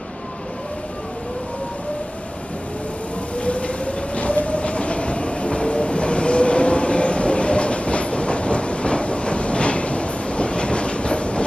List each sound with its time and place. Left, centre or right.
3.3 s train: left